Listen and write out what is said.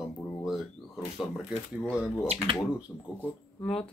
Tam budu, vole, chroustat mrkev, ty vole, nebo a pít vodu, jsem kokot. No.